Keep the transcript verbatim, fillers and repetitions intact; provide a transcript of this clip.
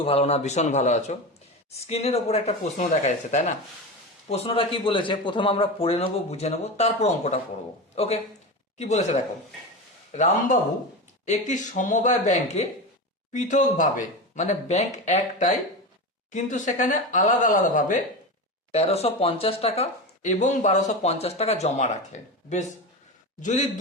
ভালো না, ভীষণ ভালো আছো। স্ক্রিনের ওপর একটা প্রশ্ন দেখা যাচ্ছে, তাই না? প্রশ্নটা কি বলেছে প্রথম আমরা পড়ে নেবো, বুঝে নেবো, তারপর অঙ্কটা পড়বো। ওকে, কি বলেছে দেখো, রামবাবু একটি সমবায় ব্যাংকে পৃথকভাবে, মানে ব্যাংক একটাই কিন্তু সেখানে আলাদা আলাদাভাবে তেরোশো পঞ্চাশ টাকা এবং বারোশো পঞ্চাশ টাকা জমা রাখলেন। বেশ, যদি।